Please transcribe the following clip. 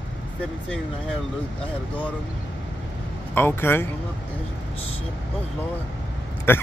17, and I had a daughter. Okay. And she, oh Lord.